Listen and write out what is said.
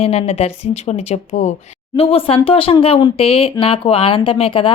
నన్ను దర్శించుకుని చెప్పు. నువ్వు సంతోషంగా ఉంటే నాకు ఆనందమే కదా.